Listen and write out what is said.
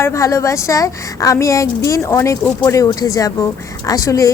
ভালোবাসায় আমি একদিন অনেক উপরে উঠে যাব। আসলে।